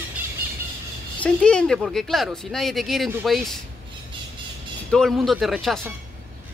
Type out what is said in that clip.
Se entiende porque, claro, si nadie te quiere en tu país, si todo el mundo te rechaza,